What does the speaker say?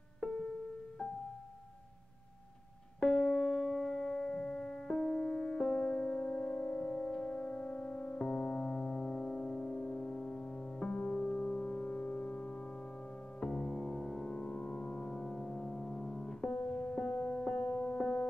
(no speech)